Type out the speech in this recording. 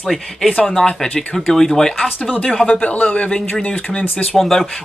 It's on a knife edge. It could go either way. Aston Villa do have a little bit of injury news coming into this one though.